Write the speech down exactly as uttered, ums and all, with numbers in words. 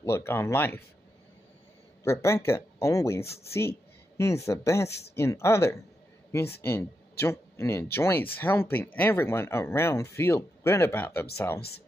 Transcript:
On life. Rebecca always sees the best in others and enjoys helping everyone around feel good about themselves.